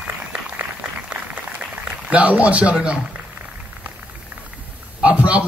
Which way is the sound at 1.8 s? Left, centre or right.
Centre.